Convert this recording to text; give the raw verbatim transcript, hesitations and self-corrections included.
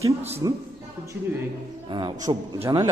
Ким сиздин? Чыныбек. Ошо жана эле.